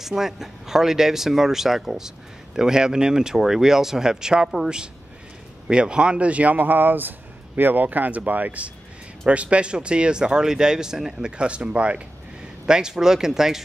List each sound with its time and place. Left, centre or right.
0.0 s speech: centre